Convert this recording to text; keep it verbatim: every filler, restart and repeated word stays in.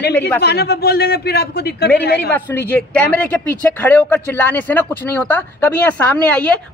मेरी बात सुनिए। पे बोल देंगे फिर आपको दिक्कत। मेरी मेरी बात सुन लीजिए, कैमरे के पीछे खड़े होकर चिल्लाने से ना कुछ नहीं होता। कभी यहाँ सामने आइए।